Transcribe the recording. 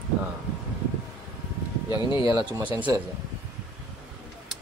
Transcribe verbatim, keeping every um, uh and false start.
Nah, yang ini ialah cuma sensor saja.